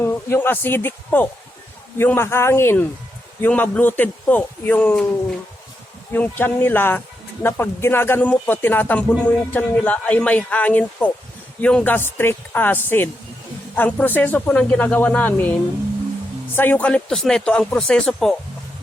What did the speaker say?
Yung acidic po, yung mahangin, yung mabluted po, yung tiyan nila, na pag ginagano mo po, tinatambol mo yung tiyan nila, ay may hangin po, yung gastric acid. Ang proseso po ng ginagawa namin sa eucalyptus na ito, ang proseso po,